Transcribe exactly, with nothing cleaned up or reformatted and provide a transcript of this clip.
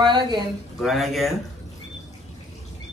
On again. Go on again.